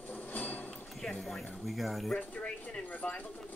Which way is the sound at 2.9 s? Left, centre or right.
Left.